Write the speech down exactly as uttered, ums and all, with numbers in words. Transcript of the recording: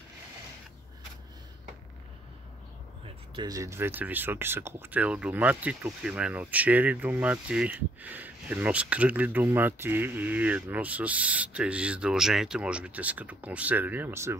Ето тези двете високи са коктейл домати. Тук има едно чери домати, едно с кръгли домати и едно с тези издължените, може би те са като консервни, ама се